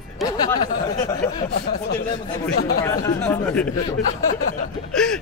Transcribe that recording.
ホテル代も全部。